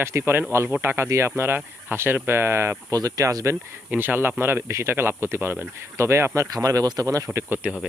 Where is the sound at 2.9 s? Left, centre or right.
Right.